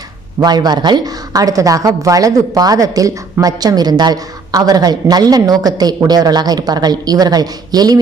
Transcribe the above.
வாழ்வார்கள். அடுத்ததாக வலது பாதத்தில் மச்சம் இருந்தால் அவர்கள் நல்ல நோக்கத்தை உடையவர்களாக இருப்பார்கள். இவர்கள் எளிமை.